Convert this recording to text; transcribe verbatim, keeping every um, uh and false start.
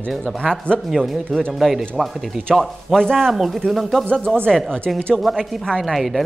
Dập hát, rất nhiều những thứ ở trong đây để cho các bạn có thể tùy chọn. Ngoài ra một cái thứ nâng cấp rất rõ rệt ở trên cái chiếc Watch Active hai này đấy.